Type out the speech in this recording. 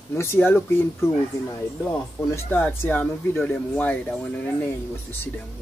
You see I look improving I don't. When you start see my video them wider when you name used to see them.